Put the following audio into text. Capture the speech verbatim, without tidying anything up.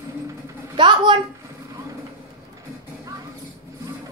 Got one.